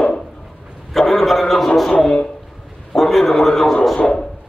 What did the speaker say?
Ka bɛ ni bana niŋ zuɣu suŋ, ka o mi ni ŋuni niŋ zuɣu suŋ.